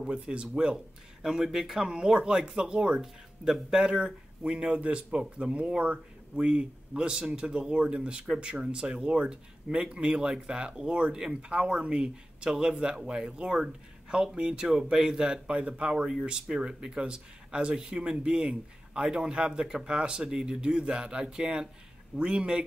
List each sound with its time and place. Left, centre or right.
0.0 s a man's voice: right
1.2 s a man's voice: centre; by 3.6 s right
3.8 s a man's voice: right